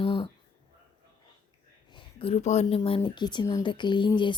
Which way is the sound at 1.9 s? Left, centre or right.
Left.